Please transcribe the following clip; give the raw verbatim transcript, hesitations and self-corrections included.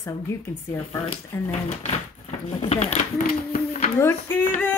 So you can see her first, and then look at that. Look at